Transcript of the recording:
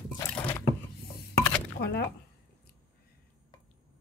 พอแล้ว